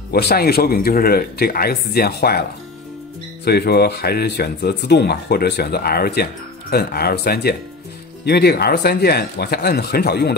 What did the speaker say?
我上一个手柄就是这个 X 键坏了，所以说还是选择自动嘛，或者选择 L 键，摁 L3 键，因为这个 L3 键往下摁很少用。